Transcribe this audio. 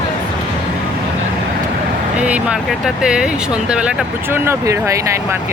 এই মার্কেটটাতে এই সন্ধ্যাবেলাটা প্রচণ্ড ভিড় হয়, নাইট মার্কেট।